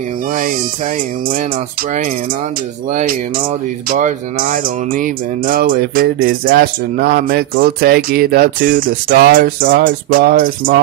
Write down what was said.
Weighing, paying when I'm spraying, I'm just laying all these bars and I don't even know if it is astronomical. Take it up to the stars, stars, bars,